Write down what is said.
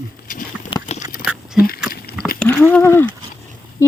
ใส่